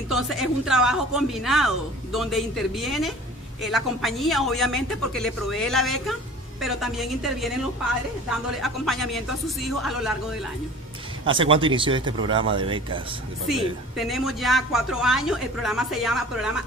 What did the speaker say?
Entonces es un trabajo combinado donde interviene la compañía, obviamente, porque le provee la beca, pero también intervienen los padres dándole acompañamiento a sus hijos a lo largo del año. ¿Hace cuánto inició este programa de becas? Sí, tenemos ya 4 años. El programa se llama Programa